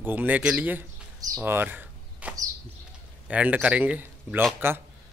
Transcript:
घूमने के लिए और एंड करेंगे ब्लॉग का।